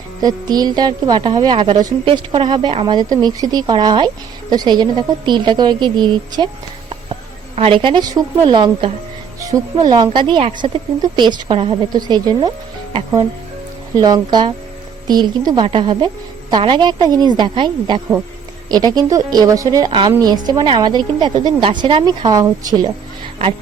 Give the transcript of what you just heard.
তো তিলটা আর কি বাটা হবে, আদা রসুন পেস্ট করা হবে, আমাদের তো মিক্সিতেই করা হয়। তো সেই জন্য দেখো তিলটাকে আর কি দিয়ে দিচ্ছে। আর এখানে শুকনো লঙ্কা দিয়ে একসাথে কিন্তু পেস্ট করা হবে। তো সেই জন্য এখন লঙ্কা তিল কিন্তু বাটা হবে। তার আগে একটা জিনিস দেখাই, দেখো এটা কিন্তু এবছরের আম নিয়ে এসছে, মানে আমাদের কিন্তু এতদিন গাছের আমই খাওয়া হচ্ছিল। আর